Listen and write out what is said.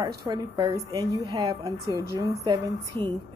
March 21st, and you have until June 17th.